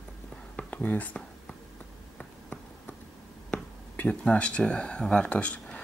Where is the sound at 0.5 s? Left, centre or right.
Left.